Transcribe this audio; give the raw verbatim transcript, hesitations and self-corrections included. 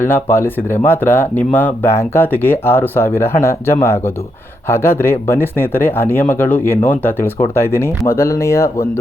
ಪಾಲಿಸಿದ್ರೆ ಮಾತ್ರ ನಿಮ್ಮ ಬ್ಯಾಂಕ್ ಖಾತೆಗೆ ಆರು ಸಾವಿರ ಹಣ ಜಮಾ ಆಗೋದು. ಹಾಗಾದ್ರೆ ಬನ್ನಿ ಸ್ನೇಹಿತರೆ, ಆ ನಿಯಮಗಳು ಏನು ಅಂತ ತಿಳಿಸ್ಕೊಡ್ತಾ ಇದ್ದೀನಿ. ಮೊದಲನೆಯ ಒಂದು.